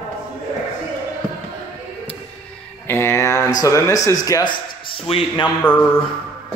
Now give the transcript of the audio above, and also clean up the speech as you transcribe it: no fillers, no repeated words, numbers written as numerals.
And so then this is guest suite number